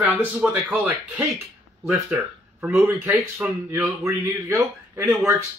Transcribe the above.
This is what they call a cake lifter for moving cakes from, you know, where you need to go, and it works.